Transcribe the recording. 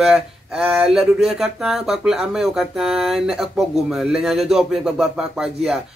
Le ɖoɖo ya katã kpakple ame yiwo katã ne ekpɔ gome le nyadzɔdɔwɔƒe gbagba ƒe akpa dzia.